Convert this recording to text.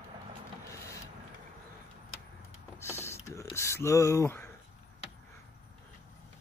Let's do it slow.